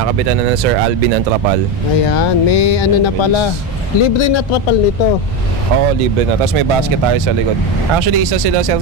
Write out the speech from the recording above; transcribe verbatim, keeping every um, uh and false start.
Nakabitan na ng Sir Alvin ang trapal. Ayan, may ano na pala. Libre na trapal nito. Oo, libre na. Tapos may basket tayo sa likod. Actually, isa sila, Sir.